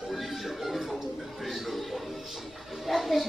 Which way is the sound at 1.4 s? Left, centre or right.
Centre.